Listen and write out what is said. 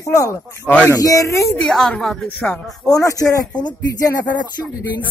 Pul alır. Aynen. O yerli idi arvadı uşağı. Ona çörək pulu bircə nəfərə düşürdü deyin.